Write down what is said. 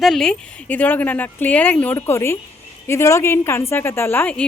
ಇದ್ರೊಳಗೆ ನಾನು ಕ್ಲಿಯರಾಗಿ ನೋಡ್ಕೋರಿ. ಇದ್ರೊಳಗೆ ಏನು ಕಾಣ್ಸಾಕತ್ತಲ್ಲ ಈ.